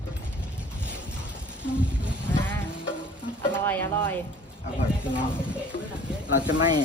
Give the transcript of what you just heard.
อร่อย อร่อย อร่อยพี่น้อง เราจะไม่